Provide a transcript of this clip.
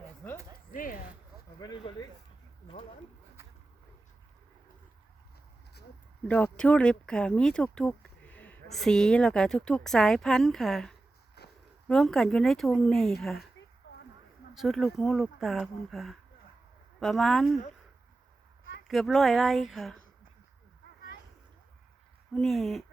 Ne? Sehr. Aber wenn du überlegst, in Holland, ดอกทิวลิปค่ะ มีทุกๆสีแล้วก็ทุกๆสายพันธุ์ค่ะ รวมกันอยู่ในทุ่งนี่ค่ะ สุดลูกหูลูกตาคุณค่ะ ประมาณเกือบ100ไร่ค่ะวันนี้